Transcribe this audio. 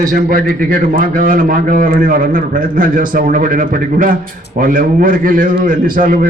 Telugu Desam party ticket మాకు కావాలి మాకు కావాలని వారందరూ ప్రయత్నాలు చేస్తూ ఉండబడినప్పటికీ కూడా వాళ్ళు ఎవ్వరికీ లేరు. ఎన్నిసార్లు.